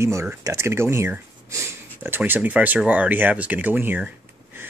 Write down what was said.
Motor. That's going to go in here. The 2075 servo I already have is going to go in here.